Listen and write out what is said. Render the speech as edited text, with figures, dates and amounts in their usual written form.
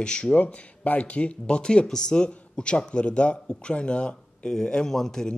Yaşıyor. Belki Batı yapısı uçakları da Ukrayna envanterinde.